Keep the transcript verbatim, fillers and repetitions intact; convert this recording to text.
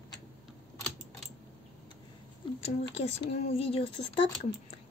Может, я сниму видео с остатком.